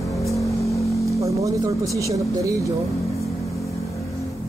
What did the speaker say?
Or monitor position of the radio.